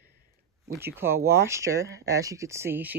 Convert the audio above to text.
What you call washed her. As you can see, she